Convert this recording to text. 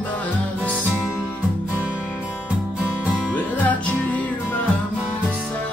By the sea, without you here by my side.